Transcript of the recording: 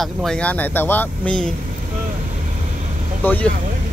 หน่วยงานไหนแต่ว่ามี ตัวยื่น